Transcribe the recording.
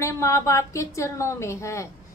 माँ बाप के चरणों में है।